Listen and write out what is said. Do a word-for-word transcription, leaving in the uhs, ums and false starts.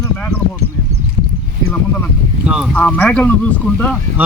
మేకలు పోతున్నాయి వీళ్ళ ముందలంట. ఆ మేకలను చూసుకుంటా.